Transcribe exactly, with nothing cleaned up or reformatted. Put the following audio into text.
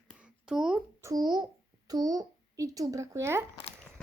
Tu, tu, tu i tu brakuje.